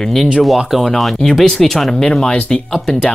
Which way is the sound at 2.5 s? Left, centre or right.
Left.